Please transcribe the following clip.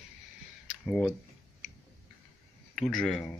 Вот. Тут же.